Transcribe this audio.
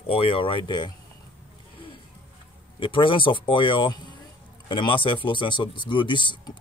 Oil right there. The presence of oil in the mass airflow sensor, this